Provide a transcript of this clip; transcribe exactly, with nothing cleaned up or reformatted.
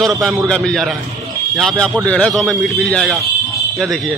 सौ रुपये में मुर्गा मिल जा रहा है। यहाँ पे आपको डेढ़ सौ में मीट मिल जाएगा। ये देखिए।